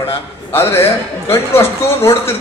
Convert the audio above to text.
ಆದ್ರೆ ಕಣ್ಣು ಅಷ್ಟು ನೋಡ್ತಿರ್ತಾರೆ.